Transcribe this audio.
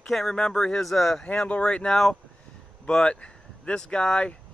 Can't remember his handle right now, but this guy,